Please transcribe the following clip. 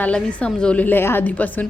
मी समजवलेलं आहे आधीपासून.